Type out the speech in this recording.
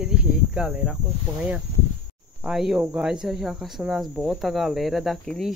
Daquele jeito, galera, acompanha. Aí, ó, o gás já caçando as botas, galera, daquele